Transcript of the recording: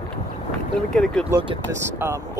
Let me get a good look at this.